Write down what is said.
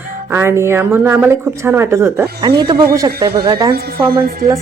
आणि म्हणून आम्हाला खूप छान वाटत होतं. आणि इथं बघू शकताय बघा, डान्स परफॉर्मन्सला.